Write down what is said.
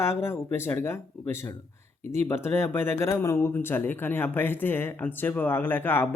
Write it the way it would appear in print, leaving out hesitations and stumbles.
ఆగరా, ఊపేశాడుగా, ఊపేశాడు. ఇది బర్త్డే అబ్బాయి దగ్గర మనం ఊపించాలి, కానీ అబ్బాయి అయితే అంతసేపు ఆగలేక ఆ అబ్బాయి.